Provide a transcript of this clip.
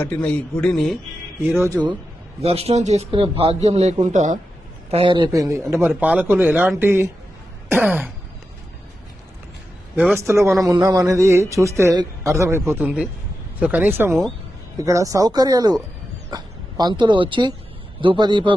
కట్టిన ఈ గుడిని ఈరోజు దర్శనం చేసుకునే భాగ్యం లేకుండా తయారైపోయింది. అంటే మరి పాలకులు ఎలాంటి వ్యవస్థలో మనం ఉన్నామనేది చూస్తే అర్థమైపోతుంది. సో కనీసము ఇక్కడ సౌకర్యాలు, పంతులు వచ్చి ధూపదీప.